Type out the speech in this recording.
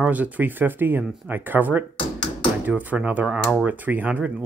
Hours at 350 and I cover it. I do it for another hour at 300 and